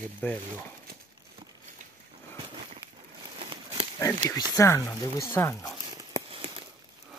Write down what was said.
Che bello. È di quest'anno, di quest'anno.